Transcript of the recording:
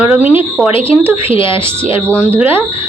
15 minute পরে কিন্তু ফিরে আসছি। আর বন্ধুরা,